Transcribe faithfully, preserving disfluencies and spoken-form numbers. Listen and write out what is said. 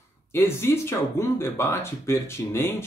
Existe algum debate pertinente?